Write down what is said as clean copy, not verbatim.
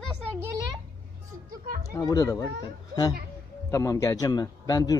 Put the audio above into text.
Arkadaşlar gelin. Sütlü kahve. Ha, burada da var bir tane. Heh. Tamam, geleceğim ben. Ben dur.